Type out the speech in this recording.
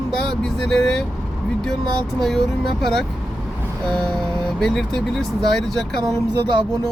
Da bizlere videonun altına yorum yaparak belirtebilirsiniz. Ayrıca kanalımıza da abone